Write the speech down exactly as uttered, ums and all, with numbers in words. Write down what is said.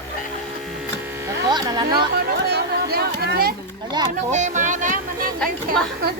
กระเกาะนั่นละเนาะ เดี๋ยว กระย่าน น้องเมย์มานะมานั่งในแถว